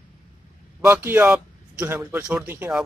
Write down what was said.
बाकी आप जो है मुझ पर छोड़ दी हैं, आप।